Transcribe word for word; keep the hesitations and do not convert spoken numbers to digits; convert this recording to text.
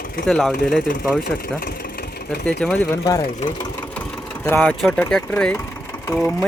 तिथं लावलेलं आहे, तुम्ही पाहू शकता. तर त्याच्यामध्ये पण भरायचं आहे. तर हा छोटा ट्रॅक्टर आहे तो.